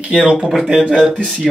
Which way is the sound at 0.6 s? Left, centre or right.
Centre.